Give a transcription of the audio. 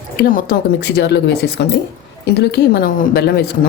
ఇలా మొత్తం ఒక మిక్సీ జార్లోకి వేసేసుకోండి. ఇందులోకి మనం బెల్లం వేసుకుందాం.